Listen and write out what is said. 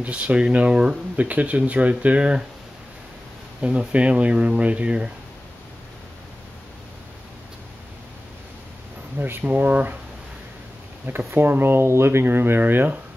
Just so you know, the kitchen's right there and the family room right here. There's more like a formal living room area.